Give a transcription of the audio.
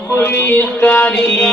ښکلي ښکاري.